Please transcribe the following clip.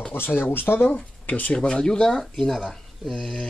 Os haya gustado, que os sirva de ayuda y nada.